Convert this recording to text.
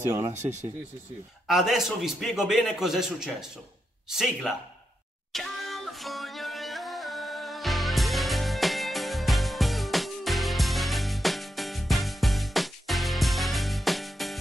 Funziona, sì. Sì. Adesso vi spiego bene cos'è successo. Sigla!